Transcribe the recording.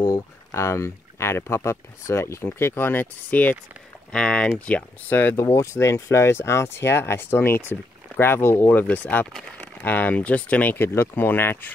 Will add a pop-up so that you can click on it to see it. And yeah, so the water then flows out here. I still need to gravel all of this up just to make it look more natural.